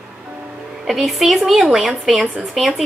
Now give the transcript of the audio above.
If he sees me in Lance Vance's fancy